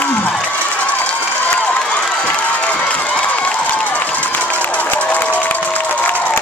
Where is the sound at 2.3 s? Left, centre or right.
Left.